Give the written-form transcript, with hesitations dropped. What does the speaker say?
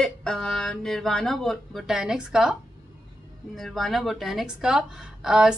निर्वाणा बोटैनिक्स का।